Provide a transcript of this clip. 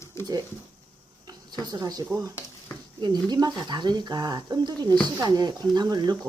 이제 젖어 가지고 이게 냄비마다 다르니까 뜸들이는 시간에 콩나물을 넣고.